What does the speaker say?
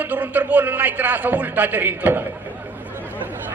धरून तर बोललं नाही तर असा उलटा धरीन तुला.